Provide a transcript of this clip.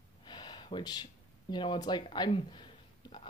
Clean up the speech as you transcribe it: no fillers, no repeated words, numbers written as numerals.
Which, you know, it's like I'm